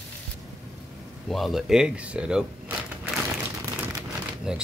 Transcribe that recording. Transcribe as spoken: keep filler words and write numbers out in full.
While the eggs set up, next.